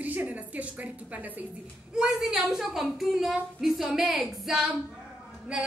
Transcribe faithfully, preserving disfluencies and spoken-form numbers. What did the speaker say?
Na nasikia shukari kipanda saizi. Huwezi niamsha kwa mtuno nisomee exam na.